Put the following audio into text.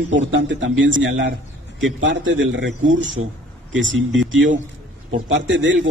Importante también señalar que parte del recurso que se invirtió por parte del